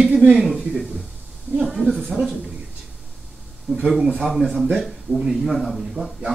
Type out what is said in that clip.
B분의 A는 어떻게 될 거야? 약분돼서 사라져버리겠지. 그럼 결국은 4분의 3 대 5분의 2만 남으니까.